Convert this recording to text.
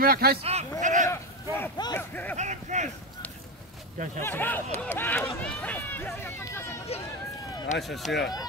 Out, Case. Go, Kelsey. Nice, yeah.